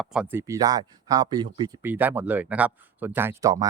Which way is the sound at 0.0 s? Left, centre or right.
Centre.